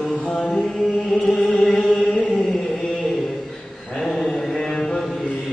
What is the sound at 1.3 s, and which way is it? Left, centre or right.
Chant, left.